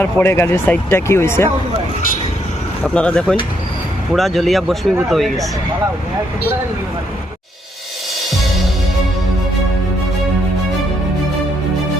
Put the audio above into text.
পরে গাড়ির সাইডটা কি হয়েছে আপনারা দেখুন, পুরা জ্বলিয়া ভস্মীভূত হয়ে গেছে।